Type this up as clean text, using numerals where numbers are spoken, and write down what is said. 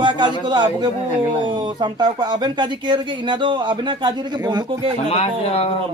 Kaji ko do abu ge bu samtao ko, aben kaji ke rege ina do abena kaji rege bondhu ko ge ina do ko.